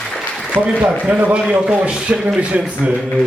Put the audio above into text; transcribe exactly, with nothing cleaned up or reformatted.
Powiem tak, trenowali około siedmiu miesięcy.